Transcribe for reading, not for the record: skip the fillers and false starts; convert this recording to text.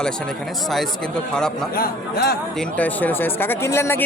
Collection এখানে size কিন্তু খারাপ না, তিনটা সেরা সাইজ। কাকা কিনলেন নাকি?